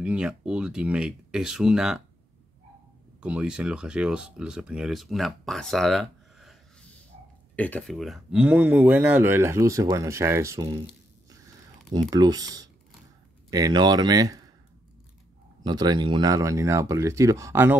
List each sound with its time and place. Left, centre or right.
0.0 s speech: centre
3.2 s speech: centre
11.2 s biting: centre
11.9 s speech: centre
15.6 s speech: centre